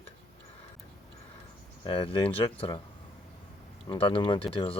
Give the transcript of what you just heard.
Для інжектора. На даний момент я його.